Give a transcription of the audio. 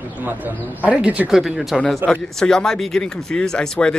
I didn't get you clipping your toenails. Okay, so you all might be getting confused. I swear